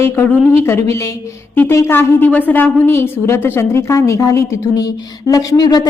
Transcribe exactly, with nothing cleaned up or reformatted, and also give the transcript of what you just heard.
कडूनही करविले. तिथे काही दिवस राहुनी सुरत चंद्रिका निघाली तिथुनी. लक्ष्मीव्रत.